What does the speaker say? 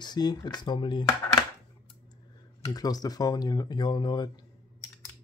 See, it's normally, you close the phone, you all know it.